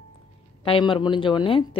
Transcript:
Timer முடிஞ்ச உடனே.